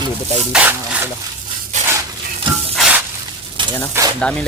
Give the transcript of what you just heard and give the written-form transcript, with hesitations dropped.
Libot tayo dito mga kampulo. Ayan o, ang daming.